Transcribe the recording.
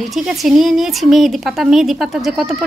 ঠিক আছে, নিয়ে নিয়েছি মেহেদি পাতা। মেহেদি পাতা যে কত